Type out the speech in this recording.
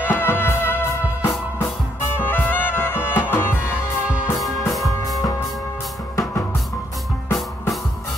(no speech)